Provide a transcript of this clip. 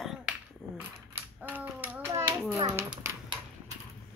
Wow.